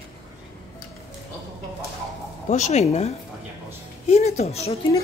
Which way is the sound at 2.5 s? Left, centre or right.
Left.